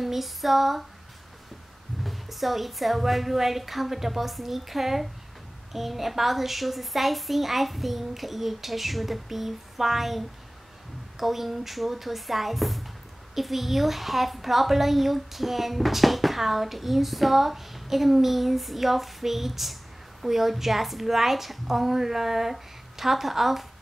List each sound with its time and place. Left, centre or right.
0.0 s a woman's voice: centre
2.0 s a woman's voice: centre